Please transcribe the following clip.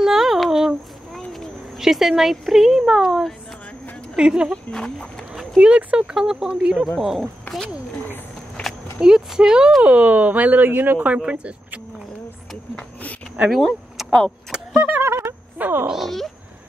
Hello. She said, my primos. You look so colorful and beautiful. Thanks. You too, my little unicorn princess. Everyone? Oh. Oh.